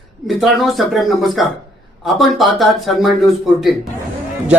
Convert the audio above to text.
मित्रांनो, सप्रेम नमस्कार. आपण पाहतात सन्मान न्यूज 14.